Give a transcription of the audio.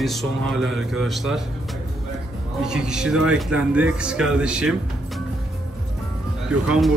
Son hali arkadaşlar. İki kişi daha eklendi. Kız kardeşim. Gökhan.